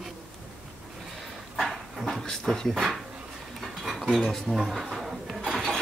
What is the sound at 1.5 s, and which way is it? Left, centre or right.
Dog, centre.